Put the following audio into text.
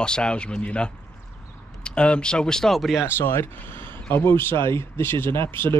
Salesman, you know. So we'll start with the outside. I will say this is an absolute